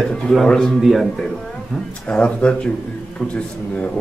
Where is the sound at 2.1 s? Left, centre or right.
Centre.